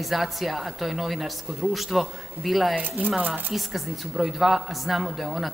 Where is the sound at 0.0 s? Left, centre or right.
Centre.